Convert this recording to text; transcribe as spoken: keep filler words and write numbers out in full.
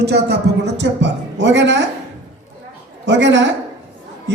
తప్పకుండా చెప్పాలి. ఓకేనా? ఓకేనా?